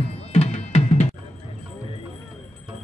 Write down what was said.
(no speech)